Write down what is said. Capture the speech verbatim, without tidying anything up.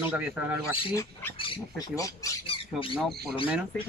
Nunca había estado en algo así, no sé si vos, yo no, por lo menos.